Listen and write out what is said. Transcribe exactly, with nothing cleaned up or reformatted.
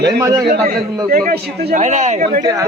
लय मजा. ते काय.